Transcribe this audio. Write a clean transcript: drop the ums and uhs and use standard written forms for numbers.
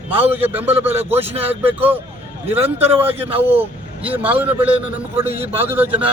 ಮಾವಿಗೆ ಬೆಂಬಲ ಬೆಲೆ ಘೋಷಣೆ ಆಗಬೇಕು. ನಿರಂತರವಾಗಿ ನಾವು ಈ ಮಾವಿನ ಬೆಳೆಯನ್ನು ನಂಬಿಕೊಂಡು ಈ ಭಾಗದ ಜನ.